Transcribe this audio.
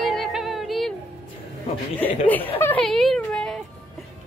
Déjame abrir. Déjame irme.